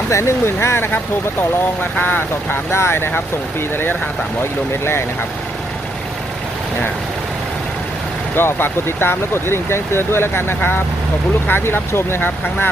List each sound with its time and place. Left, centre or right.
0.1 s speech: left
8.4 s speech: left